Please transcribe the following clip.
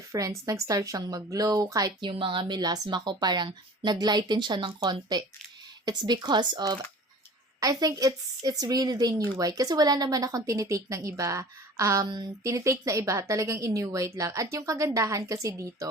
Difference, nag-start siyang mag-glow, kahit yung mga melasma ko parang nag-lighten siya ng konti. It's because of, I think it's really the New White. Kasi wala naman akong tinitake ng iba. Tinitake na iba, talagang in New White lang. At yung kagandahan kasi dito,